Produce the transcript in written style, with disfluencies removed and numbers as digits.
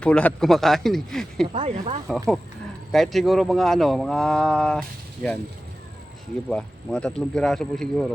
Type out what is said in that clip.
Po lahat kumakain eh. Isa pa, isa pa. Oo. Kahit siguro mga ano, mga yan. Sige pa, mga tatlong piraso po siguro.